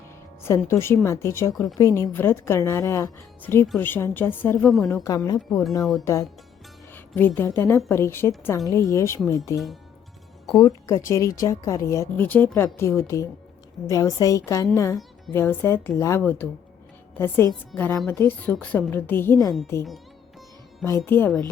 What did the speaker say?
संतोषी मातेच्या कृपेने व्रत करणाऱ्या स्त्री पुरुषांच्या सर्व मनोकामना पूर्ण होतात. विद्यार्थ्यांना परीक्षेत चांगले यश मिळते. कोर्ट कचेरीच्या कार्यात विजयप्राप्ती होते. व्यावसायिकांना व्यवसायात लाभ होतो. तसेच घरामध्ये सुख समृद्धीही नांदते. माहिती आवडली.